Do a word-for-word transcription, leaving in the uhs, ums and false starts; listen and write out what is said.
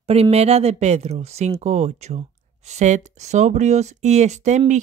Primera de Pedro cinco ocho. Sed sobrios y estén